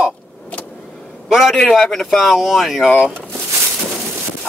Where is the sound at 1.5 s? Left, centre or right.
Centre.